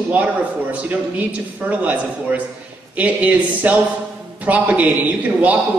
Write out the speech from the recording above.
Water a forest. You don't need to fertilize a forest. It is self-propagating. You can walk away.